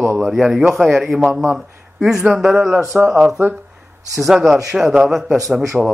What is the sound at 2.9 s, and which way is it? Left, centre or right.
Speech, right.